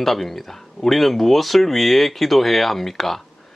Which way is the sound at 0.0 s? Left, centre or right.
Centre.